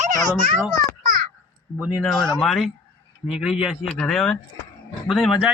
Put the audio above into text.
ચાલો મિત્રો, બુનીને હવે રમાડી નીકળી ગયા છીએ ઘરે. હવે બધી મજા.